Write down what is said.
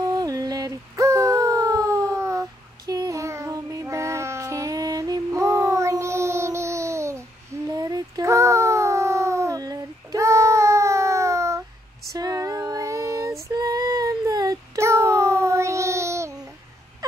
Let it go. Can't hold me back anymore. Let it go, let it go. Turn away and slam the door.